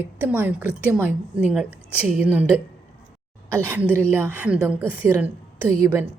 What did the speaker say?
വ്യക്തമായും കൃത്യമായും നിങ്ങൾ ചെയ്യുന്നുണ്ട്. അൽഹംദുലില്ലാ ഹംദൻ കസീറൻ ത്വയ്യിബൻ.